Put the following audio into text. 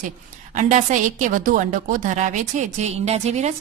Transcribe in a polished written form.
છે. અંડાશય એક કે વધુ અંડકો ધરાવે છે, જે ઈંડા જેવી રચના.